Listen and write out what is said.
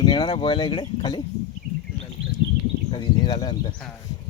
तुम्ही येणार आहे पोहायला इकडे खाली? नंतर. कधी हे झाल्यानंतर? हा.